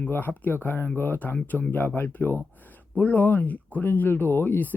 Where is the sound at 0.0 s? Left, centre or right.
Left.